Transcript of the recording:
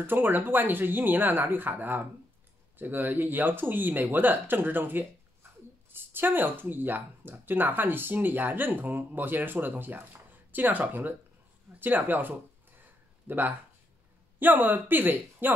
中国人，不管你是移民了拿绿卡的啊，这个也要注意美国的政治正确，千万要注意啊！就哪怕你心里啊认同某些人说的东西啊，尽量少评论，尽量不要说，对吧？要么闭嘴，要。